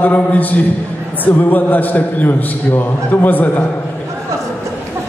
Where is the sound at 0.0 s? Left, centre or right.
Left.